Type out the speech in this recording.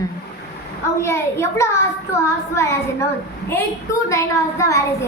அவங்க எவ்வளோ hours to hours வேலை செய்யணும்? 8 to 9 hours தான் வேலை செய்யணும்.